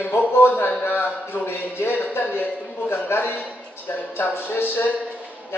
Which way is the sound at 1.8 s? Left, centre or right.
Left.